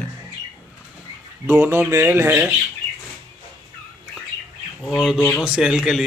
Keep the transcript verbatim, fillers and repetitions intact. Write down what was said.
दोनों मेल है और दोनों सेल के लिए।